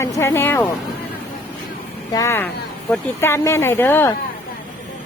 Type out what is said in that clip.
Channel จ้า กดติดตามแม่หน่อยเด้อ